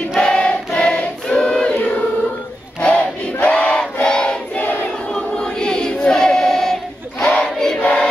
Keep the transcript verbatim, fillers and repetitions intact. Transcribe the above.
Birthday to you. Happy birthday to you. Happy.